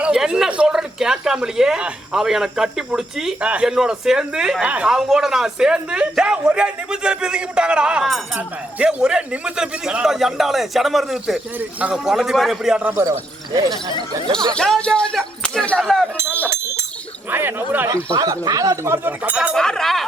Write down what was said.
என்ன சொல்றேன்னு கேட்காமலேயே அவ என்னை கட்டி புடிச்சி என்னோட சேர்ந்து அவங்களோட நான் சேர்ந்து. டேய், ஒரே நிமிஷத்துல பிதுக்கி விட்டாங்கடா. டேய், ஒரே நிமிஷத்துல பிதுக்கி விட்டான் சண்டால சடமருந்து வித்து. அங்க குழந்தை பாரு எப்படி ஆடுறான் பாரு அவன். டேய், டேய், டேய், நல்லா ஆடு, நல்லா. ஆயா, நவுறாயா. தாலாட்டு பாட சொல்லி கட்டார. பாடுறா.